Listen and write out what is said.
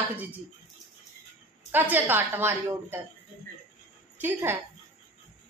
जीजी, कच्चे काट मारी ओड़ तै, ठीक है।